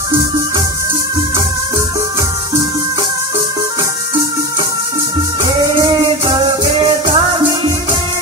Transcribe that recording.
(no speech)